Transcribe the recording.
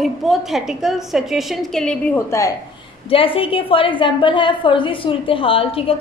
Hypothetical situation के लिए भी होता है। जैसे कि फॉर एग्जांपल है फ़र्ज़ी सूरत हाल, ठीक है।